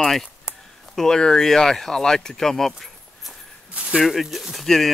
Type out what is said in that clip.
My little area I like to come up to get in.